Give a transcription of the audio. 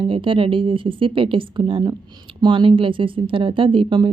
అయితే రెడీ చేసేసి పెట్టేసుకున్నాను. మార్నింగ్ లేసేసిన తర్వాత దీపం.